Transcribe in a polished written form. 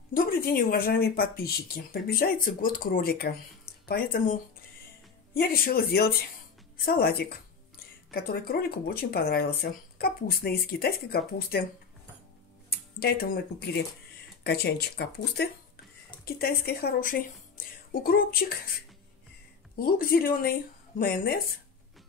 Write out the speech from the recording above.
Добрый день, уважаемые подписчики! Приближается год кролика, поэтому я решила сделать салатик, который кролику очень понравился. Капустный, из китайской капусты. Для этого мы купили кочанчик капусты китайской хороший, укропчик, лук зеленый, майонез.